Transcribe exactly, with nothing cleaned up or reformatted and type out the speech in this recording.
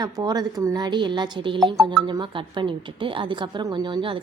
நான் போகிறதுக்கு முன்னாடி எல்லா செடிகளையும் கொஞ்சம் கொஞ்சமாக கட் பண்ணி விட்டுட்டு அதுக்கப்புறம் கொஞ்சம் கொஞ்சம் அது.